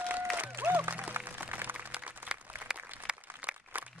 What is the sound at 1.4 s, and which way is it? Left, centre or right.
Music, right.